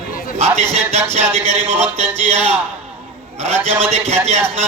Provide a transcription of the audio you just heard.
अतिशय दक्ष अधिकारी म्हणून त्यांची या राज्यामध्ये ख्याती असणार.